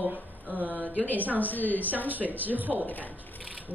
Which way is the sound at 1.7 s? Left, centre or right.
Right.